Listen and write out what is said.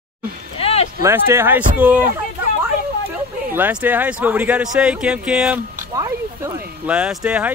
Yes, last day of high school. Why are you filming? Last day of high school. What do you got to say, Kim Kim? Why are you filming? Last day of high